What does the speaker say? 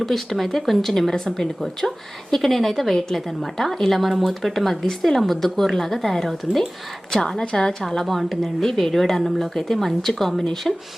పులుపు ఇష్టమైతే కొంచెం నిమ్మరసం పిండుకోవచ్చు. ఇక్కడ నేనైతే వేయట్లేదు అనమాట. ఇలా మనం మూత పెట్టి మగ్గిస్తే ఇలా ముద్ద కూరలాగా తయారవుతుంది. చాలా చాలా చాలా బాగుంటుందండి. వేడివేడి అన్నంలోకి అయితే మంచి కాంబినేషన్.